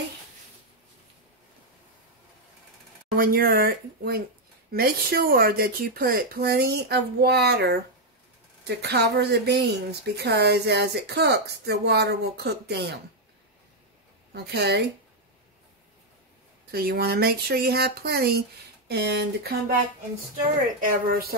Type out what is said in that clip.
Make sure that you put plenty of water to cover the beans, because as it cooks, the water will cook down. Okay? So you want to make sure you have plenty, and to come back and stir it ever so